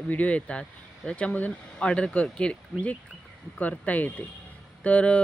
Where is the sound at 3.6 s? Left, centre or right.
Centre.